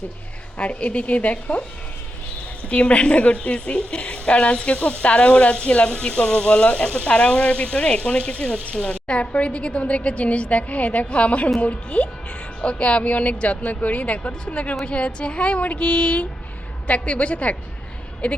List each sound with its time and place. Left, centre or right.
0.6 s a woman's voice: left
2.6 s a woman's voice: left